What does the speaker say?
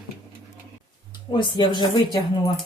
Ось я вже витягнула.